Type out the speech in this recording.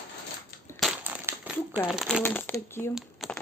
Цукерки ось такі.